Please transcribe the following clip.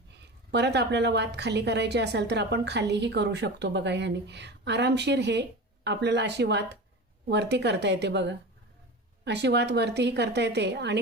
परत आपल्याला वात खाली करायची असेल तर आपण खालीही करू शकतो. बघा, ह्याने आरामशीर हे आपल्याला अशी वात वरती करता येते. बघा, अशी वात वरतीही करता येते आणि.